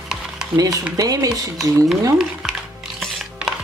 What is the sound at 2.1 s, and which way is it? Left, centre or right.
Music, centre.